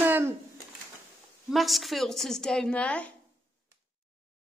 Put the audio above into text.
Mask filters down there.